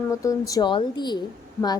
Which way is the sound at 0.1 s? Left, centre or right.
Centre.